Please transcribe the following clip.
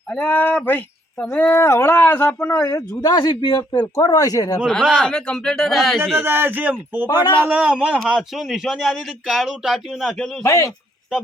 અલ્યા ભાઈ, તમે હવળા છો પણ એ જુદા છે, પેલકોર હોય છે રે. ના, ના, અમે કમ્પ્લીટ જ આયા છીએ. કમ્પ્લીટ જ આયા છીએ. પોપટલાલ અમને 700 નિશાની આલી હતી, કાળું ટાટિયું નાખેલું છે. ભાઈ.